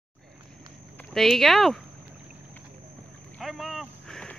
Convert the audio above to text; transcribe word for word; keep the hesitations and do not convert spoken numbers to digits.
There you go. Hi, Mom.